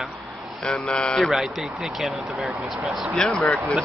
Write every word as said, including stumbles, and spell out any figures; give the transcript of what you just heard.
And uh, You're right. They, they can with American Express. Yeah, American. But